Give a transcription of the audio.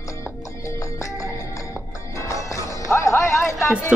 เฮ้ยเฮ้ยเฮ้ย